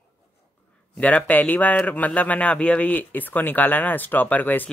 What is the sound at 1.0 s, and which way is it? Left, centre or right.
Speech, left.